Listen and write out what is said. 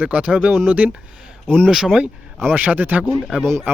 কথা হবে অন্যদিন, অন্য সময়। আমার সাথে থাকুন এবং।